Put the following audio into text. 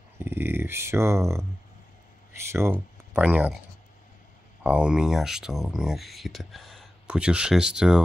И все понятно. А у меня что? У меня какие-то путешествия.